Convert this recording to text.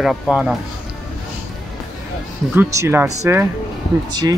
Gabbana. Gucci'lerse Gucci.